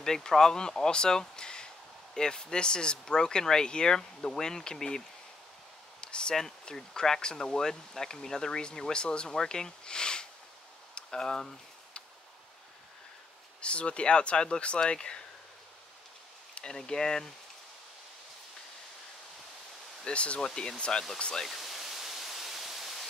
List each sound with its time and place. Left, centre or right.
0.0 s speech: centre
5.9 s a sound: left
6.3 s speech: centre
9.3 s speech: centre
11.0 s a sound: centre
13.6 s speech: left
16.7 s speech: centre
20.1 s speech: left
20.3 s speech: centre
21.5 s pink noise: centre